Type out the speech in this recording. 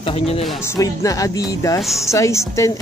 Tahan nyo na lang. Suede na Adidas. Size 10.